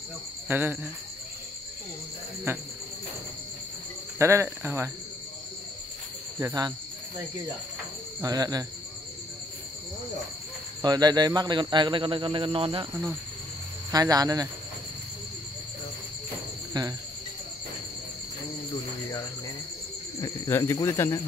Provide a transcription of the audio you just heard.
Đây đây đây. Đây đây đây, à, phải. Giờ than. Đây kia nhỉ? Ở đây đây. Rồi đây đây mắc đây con, à, đây con non đó, con non. Hai dàn đây này. À. Đùn gì rồi, nè. Giờ chỉ cút chân đấy.